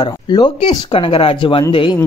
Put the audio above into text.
லோகேஷ் கனகராஜ் வந்து.